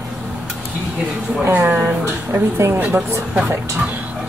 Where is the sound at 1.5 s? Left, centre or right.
Right.